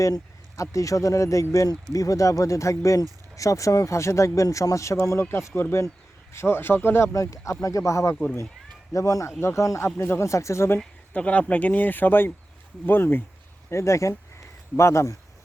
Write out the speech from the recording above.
আত্মীয় স্বজনেরা দেখবেন, বিপদে আপদে থাকবেন, সবসময় পাশে থাকবেন, সমাজসেবামূলক কাজ করবেন, সকলে আপনাকে বাহাবা করবে। যেমন আপনি যখন সাকসেস হবেন তখন আপনাকে নিয়ে সবাই বলবে। এই দেখেন বাদাম।